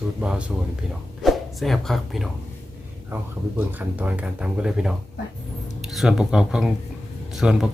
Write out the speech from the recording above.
สูตรบ่าวโซนพี่น้องแซ่บคักพี่น้อง เอาเข้าไปเบิ่งขั้นตอนการตำกันเลยพี่น้อง ส่วนประกอบของ ส่วนประ